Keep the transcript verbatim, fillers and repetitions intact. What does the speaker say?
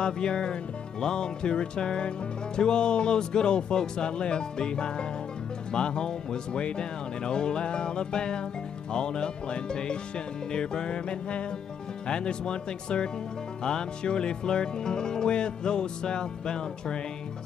I've yearned, long to return to all those good old folks I left behind. My home was way down in old Alabama, on a plantation near Birmingham. And there's one thing certain, I'm surely flirting with those southbound trains.